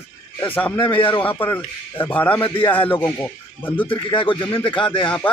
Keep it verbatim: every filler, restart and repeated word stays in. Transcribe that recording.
सामने में यार वहाँ पर भाड़ा में दिया है लोगों को। बंधु तिर्की का को जमीन दिखा दे यहाँ पर।